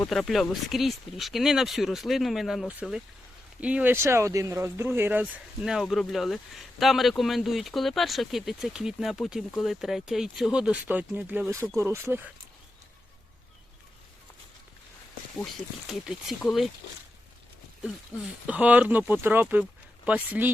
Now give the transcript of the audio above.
Потрапляло скрізь трішки. Не на всю рослину ми наносили. І лише один раз, другий раз не обробляли. Там рекомендують, коли перша китиця квітне, а потім коли третя. І цього достатньо для високорослих. Ось які китиці, коли гарно потрапив паслін.